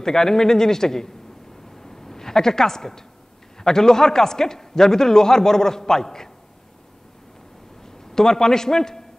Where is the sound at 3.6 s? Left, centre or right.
Centre.